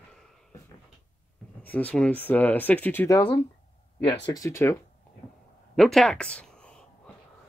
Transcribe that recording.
So this one is 62,000? Yeah, 62. No tax.